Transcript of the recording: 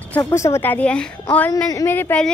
सब कुछ तो बता दिया है। और मैं मेरे पहले।